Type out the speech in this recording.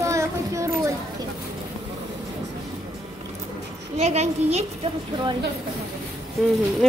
Я хочу ролики. У меня коньки есть, теперь хочу ролики. Угу.